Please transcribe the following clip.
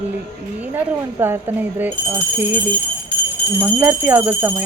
ಏನಾದರೂ ಒಂದು ಪ್ರಾರ್ಥನೆ ಇದ್ದರೆ ಕೇಳಿ. ಮಂಗಳಾರತಿ ಆಗೋ ಸಮಯ.